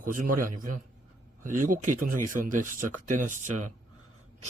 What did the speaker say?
거짓말이 아니고요. 한 7개 있던 적이 있었는데 진짜 그때는 진짜.